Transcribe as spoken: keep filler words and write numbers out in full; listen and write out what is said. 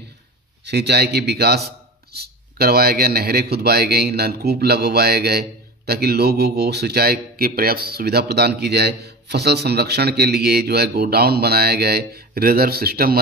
सिंचाई की विकास करवाया गया, नहरें खुदवाई गई, नलकूप लगवाए गए ताकि लोगों को सिंचाई की पर्याप्त सुविधा प्रदान की जाए। फसल संरक्षण के लिए जो है गोडाउन बनाए गए, रिजर्व सिस्टम।